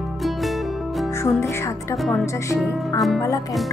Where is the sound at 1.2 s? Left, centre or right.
Centre.